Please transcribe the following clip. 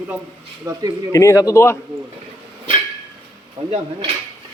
Ini satu tu lah. Panjang sangat.